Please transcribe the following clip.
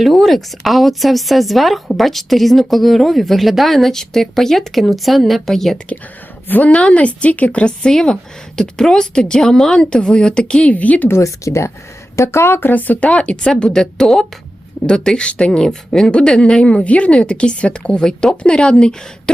Люрекс, а оце все зверху, бачите, різнокольорові, виглядає начебто як паєтки, ну це не паєтки. Вона настільки красива, тут просто діамантовий отакий відблиск іде. Така красота, і це буде топ до тих штанів. Він буде неймовірний, отакий святковий топ нарядний.